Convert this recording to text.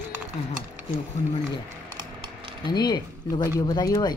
हाँ, क्यों खून बन गया है नहीं, लुगाइयो बताइए भाई।